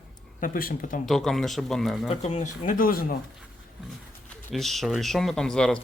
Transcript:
Напишемо потім. Током не шибане, да? Током не должно. І що? І що ми там зараз?